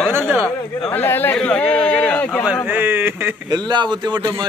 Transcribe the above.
എല്ലാ ബുദ്ധിമുട്ടും.